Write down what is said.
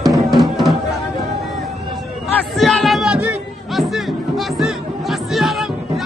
Asi Alamadi, asi, asi, asi.